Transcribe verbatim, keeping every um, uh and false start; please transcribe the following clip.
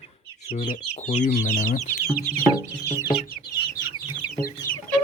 Şöyle koyayım ben hemen.